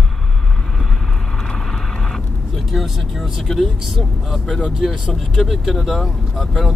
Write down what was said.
CQ, CQ, CQDX, appel en direction du Québec, Canada, appel en